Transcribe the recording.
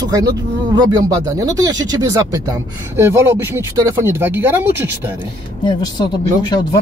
Słuchaj, no robią badania, no to ja się ciebie zapytam. Wolałbyś mieć w telefonie 2 giga RAMu czy 4? Nie, wiesz co, to byś musiał dwa.